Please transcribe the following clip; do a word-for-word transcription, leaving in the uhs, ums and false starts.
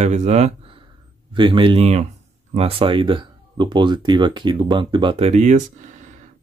Revisar, vermelhinho na saída do positivo aqui do banco de baterias.